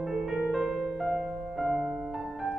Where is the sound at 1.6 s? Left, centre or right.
Centre.